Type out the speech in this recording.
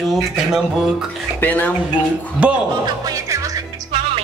Junto, Pernambuco. Pernambuco. Bom, Eu conhecer você pessoalmente.